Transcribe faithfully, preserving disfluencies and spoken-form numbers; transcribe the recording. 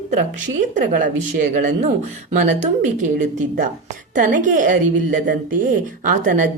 ಕ್ಷೇತ್ರಗಳ ವಿಷಯಗಳನ್ನು ಮನತುಂಬಿ ಕೇಳುತ್ತಿದ್ದ. ತನಗೇ ಅರಿವಿಲ್ಲದಂತೆಯೇ ಆತನ.